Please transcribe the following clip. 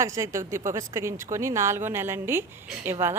చతుర్థి పురస్కరించుకొని 4వ నెలండి ఇవాళ.